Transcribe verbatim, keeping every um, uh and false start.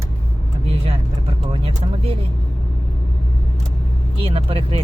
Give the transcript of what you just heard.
Об'їжджаємо припарковані автомобілі. І на перехресті.